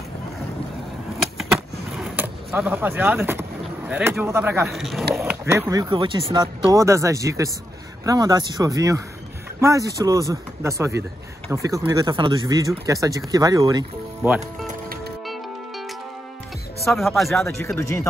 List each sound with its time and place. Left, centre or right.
1.4 s skateboard: centre
5.1 s speech: centre
14.7 s music: right
16.8 s speech: centre